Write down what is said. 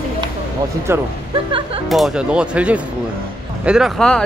어, 진짜로. 와, 진짜 너가 제일 재밌었어, 오늘. 얘들아, 가.